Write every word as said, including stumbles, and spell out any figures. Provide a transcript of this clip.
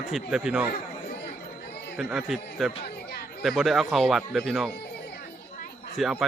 ทิตย์เด้อพี่น้อง เป็นอาทิตย์แต่ แต่บ่ได้เอาเข้าวัดเด้อพี่น้อง สิเอาไป